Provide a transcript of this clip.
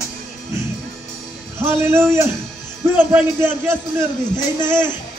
Hallelujah. We're going to bring it down just a little bit. Amen.